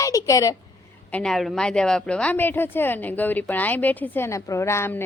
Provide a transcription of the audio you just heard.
કરે. અને આપણો મહાદેવ આપણો વાં બેઠો છે અને ગૌરી પણ અહીં બેઠી છે અને આપણો રામ ને.